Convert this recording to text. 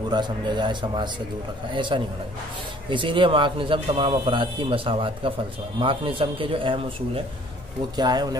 बुरा समझा जाए, समाज से दूर रखा, ऐसा नहीं होना चाहिए। इसीलिए मार्क्सिज्म तमाम अफराद की मसावात का फ़लसफ़ा। मार्क्सिज्म के जो अहम उसूल हैं वो क्या है, उन्हें।